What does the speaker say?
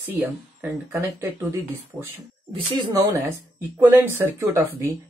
CM and connected to this portion. This is known as equivalent circuit of the